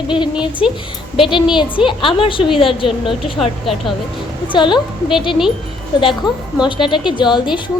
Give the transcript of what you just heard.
বেটে নিয়েছি আমার সুবিধার জন্য, একটু শর্টকাট হবে। তো চলো বেটে নিই। তো দেখো মশলাটাকে জল দিয়ে।